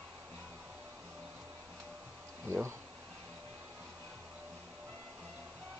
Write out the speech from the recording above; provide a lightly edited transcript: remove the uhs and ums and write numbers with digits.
You know?